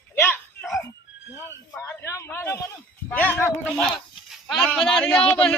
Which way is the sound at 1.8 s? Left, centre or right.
Left.